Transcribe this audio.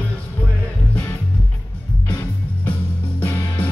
Después.